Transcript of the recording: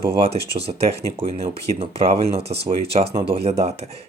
Забувати, що за технікою необхідно правильно та своєчасно доглядати.